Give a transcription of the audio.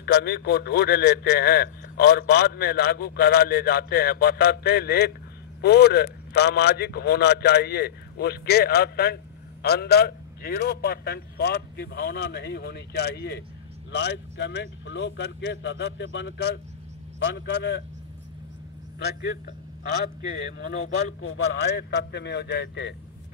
कमी को ढूंढ लेते हैं और बाद में लागू करा ले जाते हैं। बशर्ते लेख पूर्ण सामाजिक होना चाहिए, उसके अंदर 0% स्वार्थ की भावना नहीं होनी चाहिए। Like comment follow करके सदस्य बनकर प्रकृत आपके मनोबल को बढ़ाए। सत्यमेव जयते।